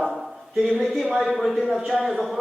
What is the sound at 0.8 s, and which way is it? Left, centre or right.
Speech, centre.